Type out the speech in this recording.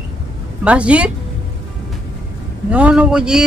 ¿Vas a ir? No, no voy a ir.